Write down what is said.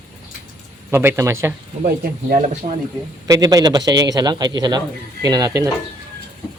Mabait naman siya. Mabait yan. Nilalabas ko nga dito yan. Pwede ba ilabas siya yung isa lang? Kahit isa lang? Tingnan natin.